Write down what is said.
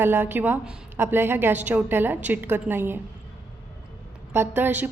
किंवा आपल्या ह्या गॅसच्या ओट्याला चिटकत नाही आहे. पातळ अशी.